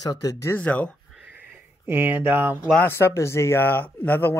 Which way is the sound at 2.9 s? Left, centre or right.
Left.